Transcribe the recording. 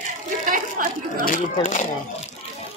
Hindi ko pala.